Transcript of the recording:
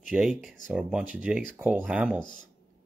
Jake, saw a bunch of Jakes. Cole Hamels.